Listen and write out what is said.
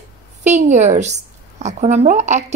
Fingers. এখন আমরা।